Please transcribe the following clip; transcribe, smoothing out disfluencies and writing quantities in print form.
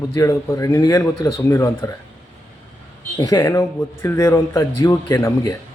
ಬುದ್ಧಿ ಹೇಳೋದಕ್ಕೆ ಹೋದರೆ ನಿನಗೇನು ಗೊತ್ತಿಲ್ಲ ಸುಮ್ಮನಿರು ಅಂತಾರೆ. ಏನೂ ಗೊತ್ತಿಲ್ಲದೆ ಇರುವಂಥ ಜೀವಕ್ಕೆ ನಮಗೆ.